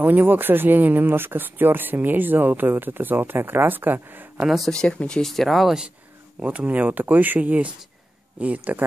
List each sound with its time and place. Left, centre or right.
0.0 s speech: right
4.6 s speech: centre
6.4 s speech: right